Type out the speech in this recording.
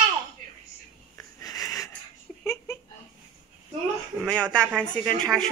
我们有大盘鸡跟叉烧。